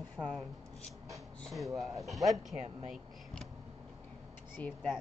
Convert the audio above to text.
Phone to the webcam mic. See if that